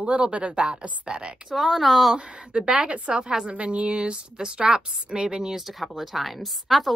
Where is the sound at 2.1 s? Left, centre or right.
Right.